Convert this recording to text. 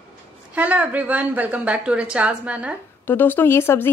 Hello everyone, welcome back to Richa's Manor. तो दोस्तों ये सब्ज़ी